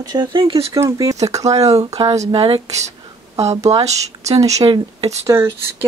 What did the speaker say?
Which I think is going to be the Kaleido Cosmetics blush. It's in the shade, it's their